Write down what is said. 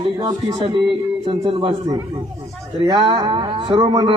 किंवा फीसाठी चणचण भासते. तर ह्या सर्व मंडळ.